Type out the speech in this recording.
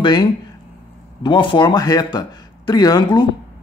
De uma forma reta. Triângulo.